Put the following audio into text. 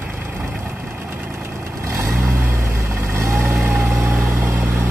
(no speech)